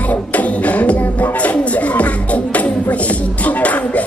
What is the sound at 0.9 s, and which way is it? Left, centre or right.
Music, left.